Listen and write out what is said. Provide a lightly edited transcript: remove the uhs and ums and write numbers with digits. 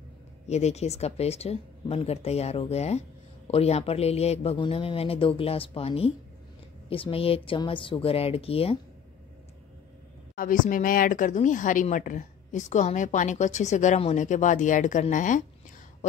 ये देखिए इसका पेस्ट बनकर तैयार हो गया है। और यहाँ पर ले लिया एक भगोने में मैंने 2 गिलास पानी, इसमें ये 1 चम्मच शुगर ऐड की है। अब इसमें मैं ऐड कर दूंगी हरी मटर। इसको हमें पानी को अच्छे से गर्म होने के बाद ही ऐड करना है। और